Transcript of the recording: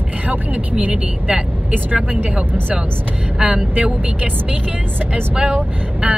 Helping a community that is struggling to help themselves. There will be guest speakers as well.